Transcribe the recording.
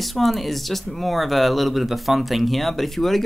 This one is just more of a little bit of a fun thing here, but if you were to